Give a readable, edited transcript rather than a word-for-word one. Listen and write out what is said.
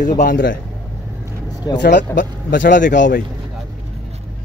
जो बांध रहा है बछड़ा, बछड़ा दिखाओ भाई।